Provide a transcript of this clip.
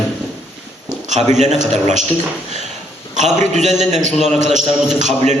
Kabirlerine kadar ulaştık. Kabri düzenlenmemiş olan arkadaşlarımızın kabirlerini